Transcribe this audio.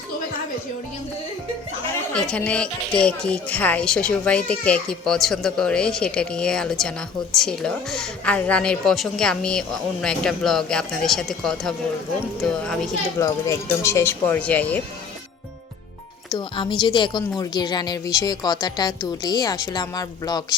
এখানে কে কি খায়, শ্বশুরবাড়িতে কে কি পছন্দ করে সেটা নিয়ে আলোচনা হচ্ছিল। আর রানের প্রসঙ্গে আমি অন্য একটা ব্লগে আপনাদের সাথে কথা বলবো। তো আমি কিন্তু ব্লগের একদম শেষ পর্যায়ে। তো আমি যদি এখন মুরগির রানের বিষয়ে কথাটা তুলি, আসলে আমার ব্লগ।